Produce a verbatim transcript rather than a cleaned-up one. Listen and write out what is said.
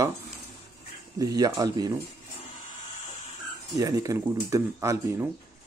اللي هي البينو، يعني كنقولوا دم البينو.